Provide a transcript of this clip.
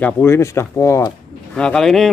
30 ini sudah pot. Nah, kali ini.